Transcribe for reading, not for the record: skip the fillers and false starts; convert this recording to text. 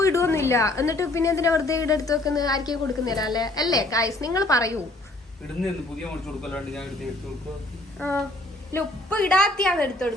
ഇടുവൊന്നുമില്ല. എന്നിട്ട് പിന്നെ എന്തിനാ വെറുതെ ഇവിടെ എടുത്ത് വെക്കുന്നത്? ആർക്കും കൊടുക്കുന്നില്ല അല്ലേ? അല്ലേ ഗൈസ്, നിങ്ങൾ പറയൂ. ഇടുന്ന പുതിയ മേടിച്ചു കൊടുക്കല്ലാണ്ട് ഞാൻ എടുത്ത് എടുത്ത് കൊടുക്കുക. ആ, ഇല്ല, ഉപ്പ് ഇടാത്തിയാണ് എടുത്തു.